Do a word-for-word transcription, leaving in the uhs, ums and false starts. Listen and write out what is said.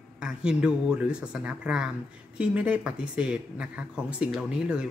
ฮินดูหรือศาสนาพราหมณ์ที่ไม่ได้ปฏิเสธนะคะของสิ่งเหล่านี้เลย